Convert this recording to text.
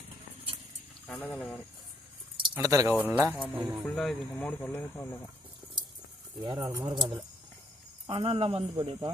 நல்லதில்ல வரும். நடத்தல வரும்ல. ஆமாம், இது ஃபுல்லாக இது இந்த மோடு சொல்லவே தேவையில்ல. ஏராளமாக இருக்கும் அதில். பணம் எல்லாம் வந்து போடியப்பா.